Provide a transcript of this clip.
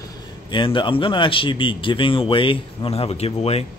And I'm gonna actually be giving away, I'm gonna have a giveaway.